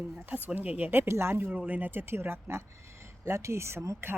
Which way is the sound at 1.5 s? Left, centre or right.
Right.